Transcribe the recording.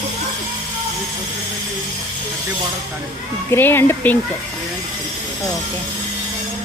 ఇది Pochampally కడ్డీ border sari. Grey and pink. Okay.